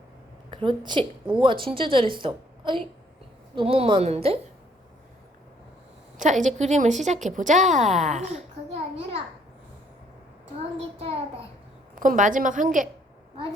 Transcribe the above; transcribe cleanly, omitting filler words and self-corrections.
그렇지. 우와, 진짜 잘했어. 아이, 너무 많은데? 자, 이제 그림을 시작해보자. 아니, 그게 아니라 더 한 개 짜야 돼. 그럼 마지막 한 개.